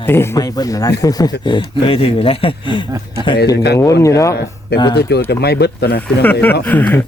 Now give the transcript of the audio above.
ໄມ້เบิดแล้วนะ เคยถือแล้ว เป็นกังวลอยู่เนาะ ไปประตูโจรกับไม้เบิดตอนนั้นพี่น้องเอ้ยเนาะ.